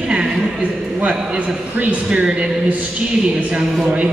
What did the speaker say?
Pan is a free-spirited, mischievous young boy.